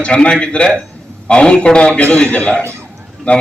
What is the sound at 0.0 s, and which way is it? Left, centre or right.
A man's voice, left.